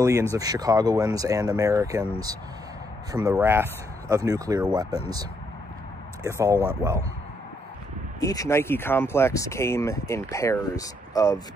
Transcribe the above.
Millions of Chicagoans and Americans from the wrath of nuclear weapons, if all went well. Each Nike complex came in pairs of